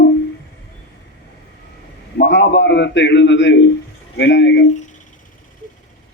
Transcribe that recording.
மகாபாரதத்தை எழுதுனது விநாயகர்.